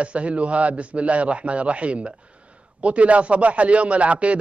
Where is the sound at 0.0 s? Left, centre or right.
Right.